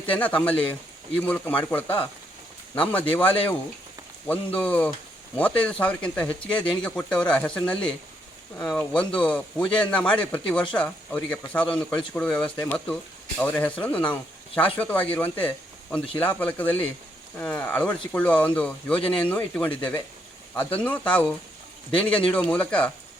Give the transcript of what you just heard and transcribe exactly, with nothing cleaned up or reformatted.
ತಮ್ಮಲ್ಲಿ ಈ ಮೂಲಕ ಮಾಡಿಕೊಳ್ತಾ, ನಮ್ಮ ದೇವಾಲಯವು ಒಂದು ಮೂವತ್ತೈದು ಸಾವಿರಕ್ಕಿಂತ ಹೆಚ್ಚಿಗೆ ದೇಣಿಗೆ ಕೊಟ್ಟವರ ಹೆಸರಿನಲ್ಲಿ ಆ, ಒಂದು ಪೂಜೆಯನ್ನು ಮಾಡಿ ಪ್ರತಿ ವರ್ಷ ಅವರಿಗೆ ಪ್ರಸಾದವನ್ನು ಕಳಿಸಿಕೊಡುವ ವ್ಯವಸ್ಥೆ ಮತ್ತು ಅವರ ಹೆಸರನ್ನು ನಾವು ಶಾಶ್ವತವಾಗಿರುವಂತೆ ಒಂದು ಶಿಲಾಫಲಕದಲ್ಲಿ ಆ, ಅಳವಡಿಸಿಕೊಳ್ಳುವ ಒಂದು ಯೋಜನೆಯನ್ನು ಇಟ್ಟುಕೊಂಡಿದ್ದೇವೆ. ಅದನ್ನು ತಾವು ದೇಣಿಗೆ ನೀಡುವ ಮೂಲಕ.